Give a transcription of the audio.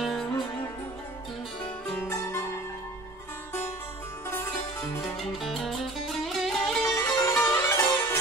(no speech)